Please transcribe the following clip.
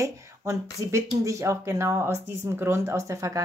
Und sie bitten dich auch genau aus diesem Grund, aus der Vergangenheit.